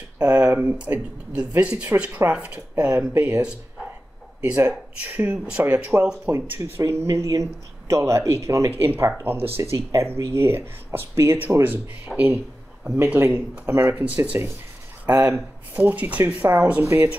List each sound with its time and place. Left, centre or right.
0.2 s speech: right
6.2 s speech: right
6.6 s speech: right
12.1 s speech: centre
12.8 s speech: right
13.7 s speech: right
14.0 s speech: centre